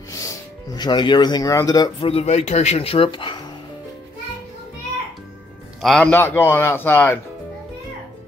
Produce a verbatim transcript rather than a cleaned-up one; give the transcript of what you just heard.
I'm trying to get everything rounded up for the vacation trip. I'm not going outside.